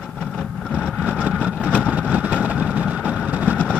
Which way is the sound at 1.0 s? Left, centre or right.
Right.